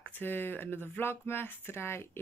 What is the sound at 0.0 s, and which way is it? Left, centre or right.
Speech, left.